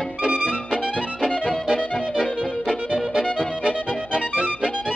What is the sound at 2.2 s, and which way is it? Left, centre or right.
Music, centre.